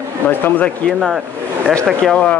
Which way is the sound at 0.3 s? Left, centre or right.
Left.